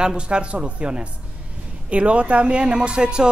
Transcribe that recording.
Buscar soluciones. Y luego también hemos hecho